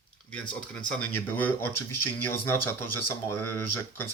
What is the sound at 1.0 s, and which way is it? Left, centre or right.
Speech, left.